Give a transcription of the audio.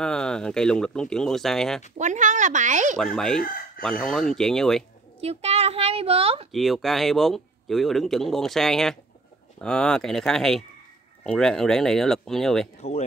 Cây lùng lực đúng chuẩn bonsai ha. Hoành thân là 7. Hoành 7, hoành không nói chuyện nha quý vị. Chiều cao là 24. Chiều cao 24, chủ yếu là đứng chuẩn bonsai ha. Đó, cây này khá hay. Con rễ này nó lực nha quý vị.